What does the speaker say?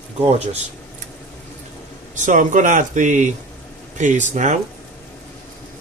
Gorgeous. So I'm going to add the peas now.